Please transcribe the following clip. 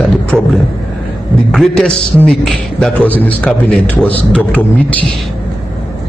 Are the problem. The greatest snake that was in his cabinet was Dr. Miti.